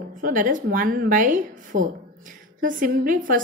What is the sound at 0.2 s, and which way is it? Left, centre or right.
A woman's voice, right.